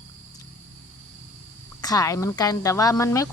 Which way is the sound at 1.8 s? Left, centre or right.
Centre.